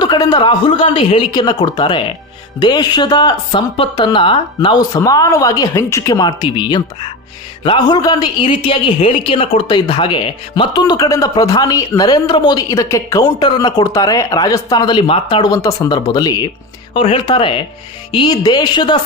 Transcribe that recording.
ಕಡೆಯಿಂದ ರಾಹುಲ್ ಗಾಂಧಿ ಹೇಳಿಕೆಯನ್ನ ಕೊಡ್ತಾರೆ, ದೇಶದ ಸಂಪತ್ತನ್ನ ನಾವು ಸಮಾನವಾಗಿ ಹಂಚಿಕೆ ಮಾಡ್ತೀವಿ ಅಂತ. ರಾಹುಲ್ ಗಾಂಧಿ ಈ ರೀತಿಯಾಗಿ ಹೇಳಿಕೆಯನ್ನ ಕೊಡ್ತಾ ಇದ್ದ ಹಾಗೆ ಮತ್ತೊಂದು ಕಡೆಯಿಂದ ಪ್ರಧಾನಿ ನರೇಂದ್ರ ಮೋದಿ ಇದಕ್ಕೆ ಕೌಂಟರ್ ಅನ್ನ ಕೊಡ್ತಾರೆ. ರಾಜಸ್ಥಾನದಲ್ಲಿ ಮಾತನಾಡುವಂತ ಸಂದರ್ಭದಲ್ಲಿ ಅವ್ರು ಹೇಳ್ತಾರೆ, ಈ ದೇಶದ